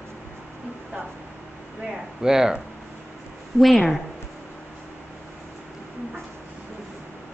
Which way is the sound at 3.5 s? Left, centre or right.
Centre.